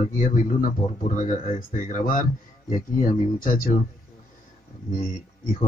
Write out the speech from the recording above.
Aquí Edwin Luna por grabar, y aquí a mi muchacho, mi hijo.